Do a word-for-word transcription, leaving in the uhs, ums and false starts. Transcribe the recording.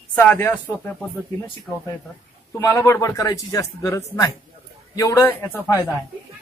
साध्या सोप्या पद्धतीने शिकवता येतात. तुम्हाला बडबड करायची जास्त गरज नाही, एवढं याचा फायदा आहे.